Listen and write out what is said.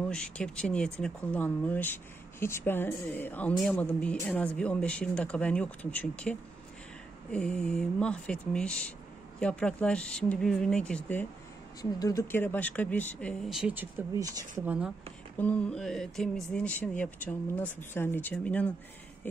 Kepçe niyetine kullanmış. Hiç ben anlayamadım. En az bir 15-20 dakika ben yoktum çünkü. Mahvetmiş. Yapraklar şimdi birbirine girdi. Şimdi durduk yere başka bir şey çıktı. Bu iş çıktı bana. Bunun temizliğini şimdi yapacağım. Bunu nasıl düzenleyeceğim? İnanın.